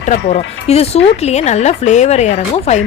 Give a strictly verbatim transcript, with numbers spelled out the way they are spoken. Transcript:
போகிறோம். இது சூட்லேயே நல்லா ஃப்ளேவர் இறங்கும். ஃபைவ்.